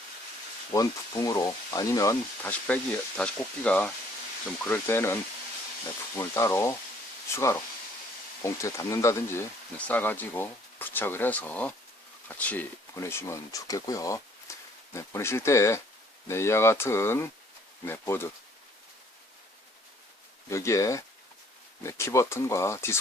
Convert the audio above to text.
원 부품으로 아니면 다시 빼기, 다시 꽂기가 좀 그럴 때는 부품을 따로 추가로 봉투에 담는다든지 싸가지고 부착을 해서 같이 보내주시면 좋겠고요. 네, 보내실 때 이와 같은 보드 여기에 키 버튼과.